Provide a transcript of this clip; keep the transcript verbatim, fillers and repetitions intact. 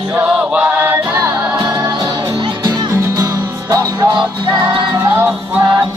Zioła. Stokrotka rosła.